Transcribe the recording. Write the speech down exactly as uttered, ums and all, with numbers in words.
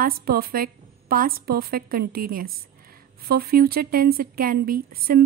Past perfect, past perfect continuous. For future tense, it can be simple.